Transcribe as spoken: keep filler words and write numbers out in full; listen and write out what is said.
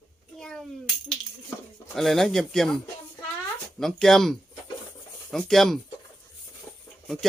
เกียม อะไรนะเกมเกม เกมครับ น้องแกม น้องแกม น้องแกม.